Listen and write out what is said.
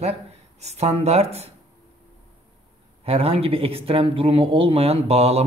Standart herhangi bir ekstrem durumu olmayan bağlama.